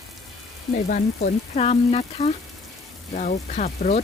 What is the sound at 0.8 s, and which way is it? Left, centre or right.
Speech, left.